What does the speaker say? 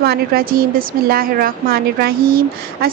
Bismillahirrahmanirrahim.